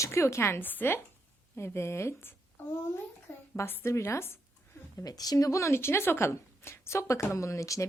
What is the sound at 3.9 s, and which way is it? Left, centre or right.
Speech, left.